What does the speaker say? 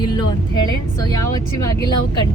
ಇಲ್ಲೋ ಅಂತ ಹೇಳಿ. ಸೊ ಯಾವ ಅಚೀವ್ ಆಗಿಲ್ಲ ಅವು.